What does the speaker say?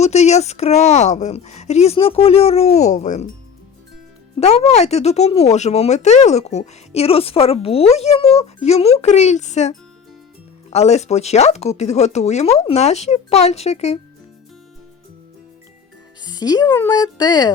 Бути яскравим, різнокольоровим. Давайте допоможемо метелику і розфарбуємо йому крильця. Але спочатку підготуємо наші пальчики. Сів метелик.